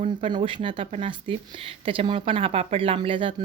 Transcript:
ऊन पण उष्णता पण असती, त्याच्यामुळं पण हा पापड लांबल्या जात नाही.